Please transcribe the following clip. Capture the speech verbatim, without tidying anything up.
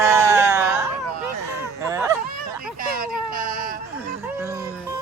สวัสดีค่ะสวัสดีค่ะ